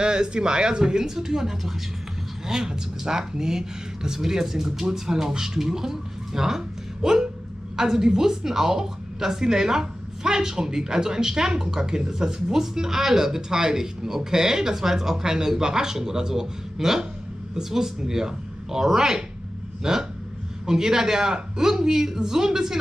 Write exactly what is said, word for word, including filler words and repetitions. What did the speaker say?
Ist die Maya so hin zur Tür und hat so, hat so gesagt, nee, das würde jetzt den Geburtsverlauf stören, ja. Und also die wussten auch, dass die Leila falsch rumliegt, also ein Sternenguckerkind ist. Das wussten alle Beteiligten, okay? Das war jetzt auch keine Überraschung oder so, ne? Das wussten wir. Alright, ne? Und jeder, der irgendwie so ein bisschen